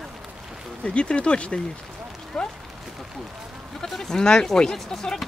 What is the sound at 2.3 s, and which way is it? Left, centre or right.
Speech, centre.